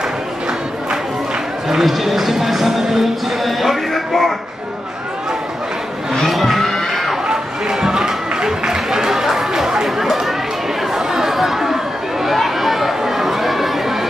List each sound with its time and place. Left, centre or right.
1.7 s speech: centre
6.1 s vehicle: centre
6.9 s music: centre
7.8 s a sound: centre
11.0 s chatter: centre